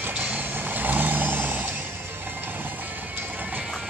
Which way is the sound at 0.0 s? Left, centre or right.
Right.